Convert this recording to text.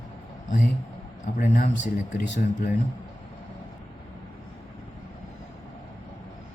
અહીં આપણે નામ સિલેક્ટ કરીશું એમ્પ્લોયનું.